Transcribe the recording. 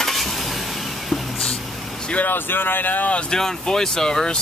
See what I was doing right now? I was doing voiceovers.